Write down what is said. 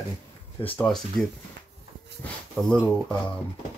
It starts to get a little